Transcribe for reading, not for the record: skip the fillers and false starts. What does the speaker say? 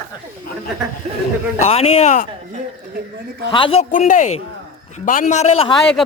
आणि हा जो कुंड आहे, बाण मारलेला हा आहे का?